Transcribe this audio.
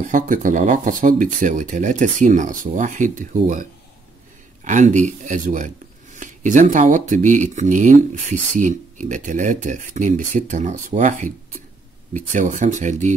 يحقق العلاقة ص بتساوي 3 س ناقص 1 هو عندي أزواج. إذا أنت عوضت ب 2 في س يبقى 3 في 2 ب6 ناقص 1 بتساوي 5. هل دي؟